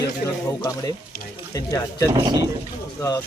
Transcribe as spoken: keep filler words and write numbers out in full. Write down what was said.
विनोद भाऊ कांबळे यांच्या आजच्या दिवशी अ,